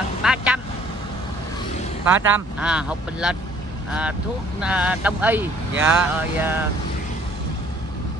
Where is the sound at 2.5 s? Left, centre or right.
Centre.